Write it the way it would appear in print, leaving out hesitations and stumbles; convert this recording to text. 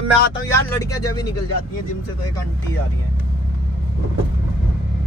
मैं आता हूँ यार, लड़कियां जब ही निकल जाती हैं जिम से, तो एक आंटी आ रही है।